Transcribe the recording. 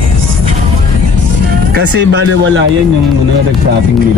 Kasi baliwala yan yung ano, riprapping nila.